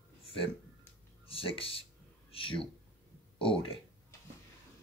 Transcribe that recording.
5, 6, 7, 8.